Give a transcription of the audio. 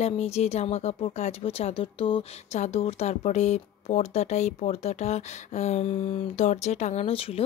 আমি যে জামা কাপড় কাচবো, চাদর, তারপরে পর্দাটা, এই পর্দাটা দরজায় টাঙানো ছিল।